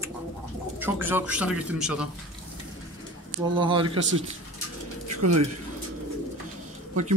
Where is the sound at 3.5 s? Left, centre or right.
Centre.